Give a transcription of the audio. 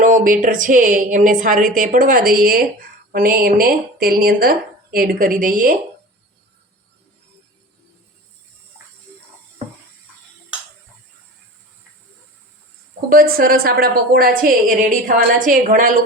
Better છે એમને સારી રીતે પડવા દઈએ અને એમને તેલની અંદર એડ કરી દઈએ. ખૂબ જ સરસ આપણા પકોડા છે એ રેડી થવાના છે. ઘણા લોકો